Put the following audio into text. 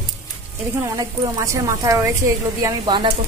এ দেখুন অনেকগুলো মাছের মাথা রয়েছে, এগুলো দিয়ে আমি বাঁধাকপি।